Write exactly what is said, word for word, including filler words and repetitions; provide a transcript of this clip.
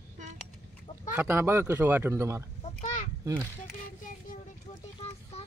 खाताना बघा कसं वाटेल तुम्हाला. पप्पा, हम्म. खेकड्यांचे अंडे एवढे छोटे का असतात?